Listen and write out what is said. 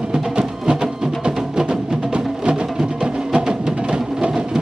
(no speech)